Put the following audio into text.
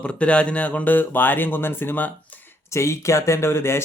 പൃഥ്വിരാജിനെ കൊണ്ട് വാരിയംകുന്നൻ സിനിമ ചെയ്യിക്കാത്തതിന്റെ ഒരു